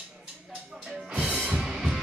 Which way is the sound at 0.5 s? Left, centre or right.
Centre.